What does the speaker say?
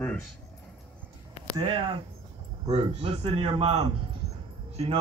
Bruce. Damn. Bruce. Listen to your mom. She knows.